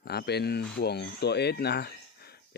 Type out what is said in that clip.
นะเป็นห่วงตัว S นะ